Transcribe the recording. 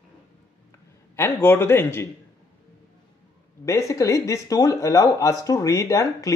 And go to the engine. Basically, this tool allows us to read and